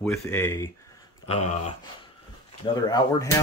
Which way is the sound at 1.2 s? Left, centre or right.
Left.